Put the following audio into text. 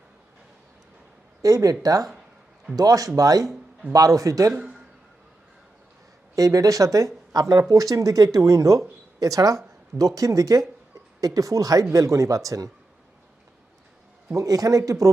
এই বেডটা 10 বাই 12 ফিটের। এই বেডের সাথে আপনারা পশ্চিম দিকে একটি উইন্ডো, এছাড়া দক্ষিণ দিকে একটি ফুল হাইট বেলকনি পাচ্ছেন এবং এখানে একটি।